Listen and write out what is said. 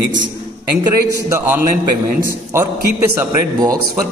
Encourage the online payments or keep a separate box for.